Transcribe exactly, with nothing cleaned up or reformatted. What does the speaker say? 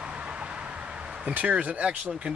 Interior is in excellent condition.